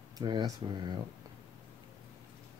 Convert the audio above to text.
My ass out.